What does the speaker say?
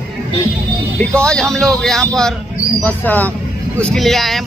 Because हम लोग यहाँ पर बस उसके लिए आए हैं।